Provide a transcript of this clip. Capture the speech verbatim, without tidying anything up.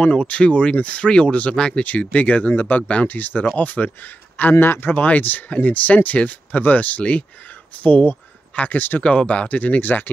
One or two or even three orders of magnitude bigger than the bug bounties that are offered. And that provides an incentive, perversely, for hackers to go about it in exactly